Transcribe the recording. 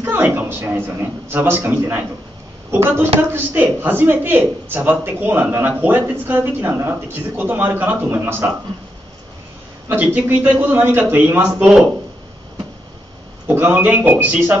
かないかもしれないですよね。 Java しか見てないと。他と比較して初めて Java ってこうなんだな、こうやって使うべきなんだなって気づくこともあるかなと思いました。結局言いたいこと何かと言いますと、他の言語 C#